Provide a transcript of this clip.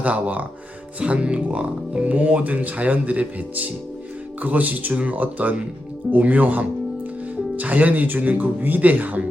바다와 산과 이 모든 자연들의 배치, 그것이 주는 어떤 오묘함, 자연이 주는 그 위대함.